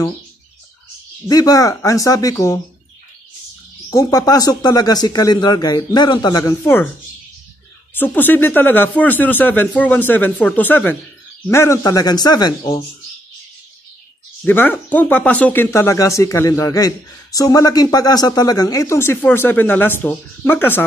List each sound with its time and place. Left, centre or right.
1.2 s speech: centre
3.9 s speech: centre
7.9 s speech: centre
14.4 s speech: centre